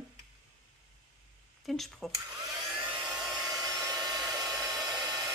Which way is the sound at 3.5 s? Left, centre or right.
Centre.